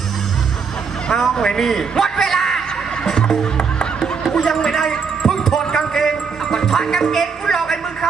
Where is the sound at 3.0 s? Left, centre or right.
Centre.